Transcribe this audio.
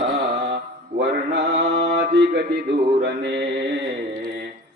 ವರ್ಣಾದಿಗತಿ ದೂರನೇ.